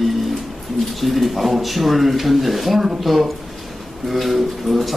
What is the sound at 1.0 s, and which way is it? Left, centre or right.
Speech, centre.